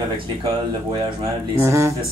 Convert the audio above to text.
Avec l'école, le voyagement, les sacrifices.